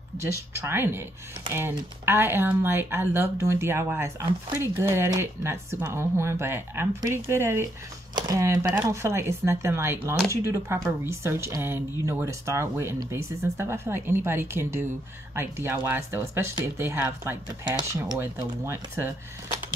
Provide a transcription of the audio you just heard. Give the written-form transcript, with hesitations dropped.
Just trying it. And I am like, I love doing DIYs. I'm pretty good at it, not to toot my own horn, but I'm pretty good at it. But I don't feel like it's nothing, like, long as you do the proper research and you know where to start with and the bases and stuff, I feel like anybody can do like DIYs though, especially if they have like the passion or the want to.